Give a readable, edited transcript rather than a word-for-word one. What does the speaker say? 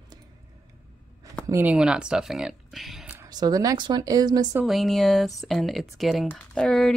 Meaning we're not stuffing it. So the next one is miscellaneous, and it's getting 30.